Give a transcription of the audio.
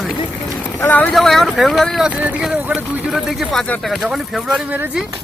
তাহলে আমি যাবো এখন ফেব্রুয়ারি মাসে, এদিকে ওখানে 2 জনের দেখছি 5000 টাকা। যখনই ফেব্রুয়ারি মেরেছি।